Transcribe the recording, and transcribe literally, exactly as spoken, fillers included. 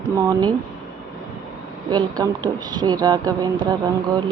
Morning, welcome to Shri Raghavendra Rangoli.